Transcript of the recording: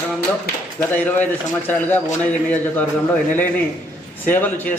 గత 25 సంవత్సరాలుగా భువనగిరి నియోజకవర్గంలో ఎనలేని సేవలు.